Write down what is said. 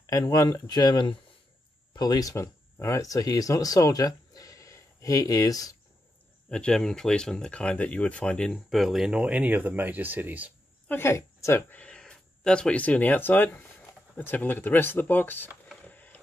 And one German policeman. All right, so he is not a soldier. He is a German policeman, the kind that you would find in Berlin or any of the major cities. Okay, so that's what you see on the outside. Let's have a look at the rest of the box.